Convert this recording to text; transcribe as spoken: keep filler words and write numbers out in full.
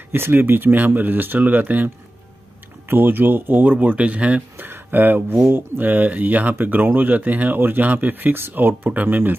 इसलिए बीच में हम रजिस्टर लगाते हैं। तो जो ओवर वोल्टेज हैं वो यहाँ पे ग्राउंड हो जाते हैं और यहाँ पे फिक्स आउटपुट हमें मिलता है।